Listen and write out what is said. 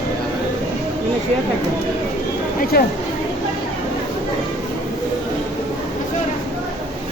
মানে শুয়ে থাকো। আচ্ছা।